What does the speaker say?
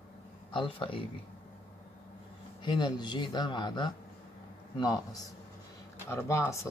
Alpha AB. هنا ال J ده مع ده ناقص 4.